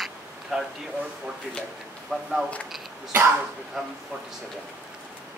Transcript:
30 or 40 like that. But now the school has become 47.